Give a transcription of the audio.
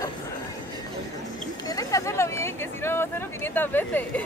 Tienes que hacerlo bien, que si no vamos a hacerlo 500 veces.